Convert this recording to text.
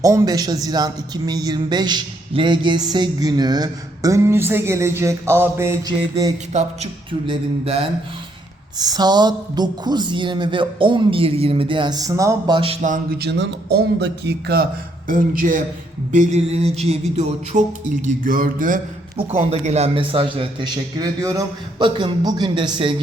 15 Haziran 2025 LGS günü önünüze gelecek ABCD kitapçık türlerinden saat 9.20 ve 11.20'de, yani sınav başlangıcının 10 dakika önce belirleneceği video çok ilgi gördü. Bu konuda gelen mesajlara teşekkür ediyorum. Bakın bugün de sevgili